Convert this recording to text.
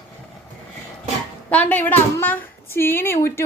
ദാണ്ടെ ഇവിടെ അമ്മ ചീനി ഊറ്റു.